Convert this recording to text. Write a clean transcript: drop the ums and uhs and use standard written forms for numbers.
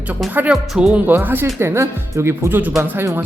조금 화력 좋은 거 하실 때는 여기 보조 주방 사용하시면.